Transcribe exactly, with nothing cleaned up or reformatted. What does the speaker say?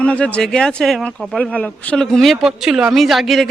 যে জেগে আছে, আমার কপাল ভালো। কুশল ঘুমিয়ে পড়ছিল, আমি জাগিয়ে রেখে।